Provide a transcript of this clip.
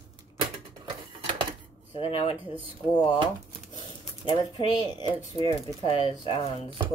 So then I went to the school. And it was pretty, it's weird because the school